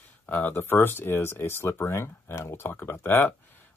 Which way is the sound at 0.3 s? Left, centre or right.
Left.